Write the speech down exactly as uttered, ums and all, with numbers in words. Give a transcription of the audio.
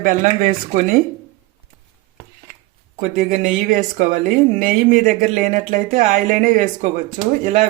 బెల్లం వేసుకొని కొద్దిగా నెయ్యి వేసుకోవాలి. నెయ్యి మీ దగ్గర లేనట్లయితే ఆయిల్ అయినా వేసుకోవచ్చు. ఇలా.